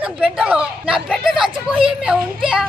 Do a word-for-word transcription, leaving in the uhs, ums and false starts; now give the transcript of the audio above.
బిడ్డలు, నా బిడ్డ చచ్చిపోయి మేము ఉంటే.